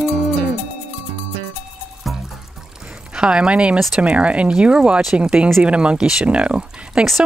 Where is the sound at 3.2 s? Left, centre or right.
Centre.